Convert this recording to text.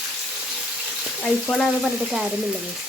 ഐഫോണാന്ന് പറഞ്ഞിട്ട് കാര്യമില്ല ഗൈസ്.